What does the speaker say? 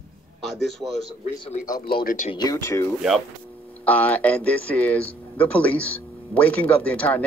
This was recently uploaded to YouTube. Yep. And this is the police waking up the entire